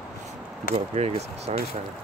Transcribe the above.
Go up here and get some sunshine.